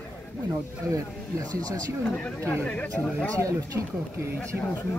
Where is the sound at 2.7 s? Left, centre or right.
Centre.